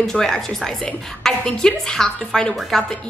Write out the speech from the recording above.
Enjoy exercising. I think you just have to find a workout that